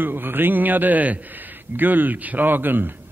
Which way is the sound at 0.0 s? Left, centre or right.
Right.